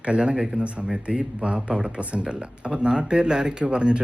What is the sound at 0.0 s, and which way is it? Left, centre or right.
Speech, right.